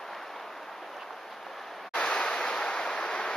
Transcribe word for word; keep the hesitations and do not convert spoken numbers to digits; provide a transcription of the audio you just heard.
(no speech)